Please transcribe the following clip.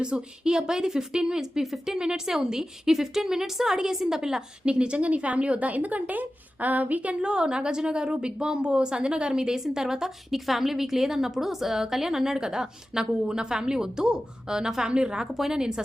తెలుసు. ఈ అబ్బాయిది 15 మినిట్సే ఉంది. ఈ 15 మినిట్స్ అడిగేసింది ఆ పిల్ల, నీకు నిజంగా నీ ఫ్యామిలీ వద్దా? ఎందుకంటే వీకెండ్లో నాగార్జున గారు బిగ్ బాంబు సంజన గారి మీద వేసిన తర్వాత నీకు ఫ్యామిలీ వీక్ లేదన్నప్పుడు కళ్యాణ్ అన్నాడు కదా, నాకు నా ఫ్యామిలీ వద్దు, నా ఫ్యామిలీ రాకపోయినా నేను.